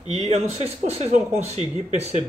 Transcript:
E eu não sei se vocês vão conseguir perceber.